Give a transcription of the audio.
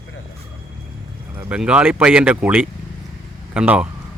ബംഗാളി പയ്യന്റെ കുളി കണ്ടോ?